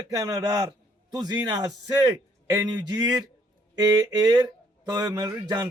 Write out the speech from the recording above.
Kanadar tú ziín asé, NUG r, AA r, toi mane